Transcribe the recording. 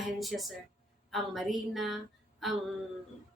Ahensya, sir. Ang Marina, ang